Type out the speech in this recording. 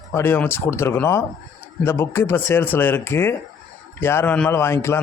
வடிவமைச்சு கொடுத்துருக்குறோம். இந்த புக்கு இப்போ சேல்ஸில் இருக்குது. யார் வேணுமாலும் வாங்கிக்கலாம்.